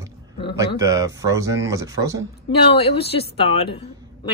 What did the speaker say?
Like the Frozen, was it Frozen? No, it was just thawed.